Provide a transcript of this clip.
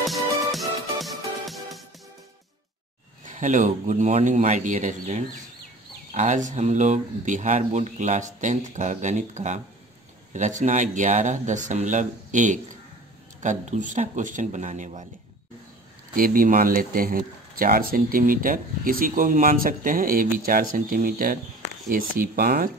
Hello, good morning my dear students. आज हम लोग बिहार board class 10th का गणित का रचना 11.1 का दूसरा क्वेश्चन बनाने वाले हैं। ए बी मान लेते हैं 4 सेंटीमीटर, किसी को भी मान सकते हैं। A B 4 centimetre, A C 5।